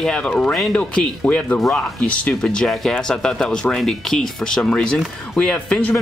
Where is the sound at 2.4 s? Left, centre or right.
Centre.